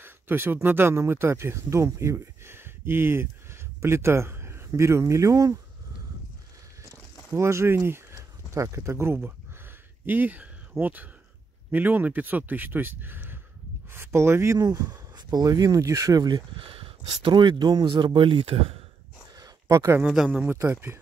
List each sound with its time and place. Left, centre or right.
0.0 s speech: right
7.3 s speech: right
14.6 s speech: right
17.2 s speech: right
19.3 s a sound: right
20.4 s speech: right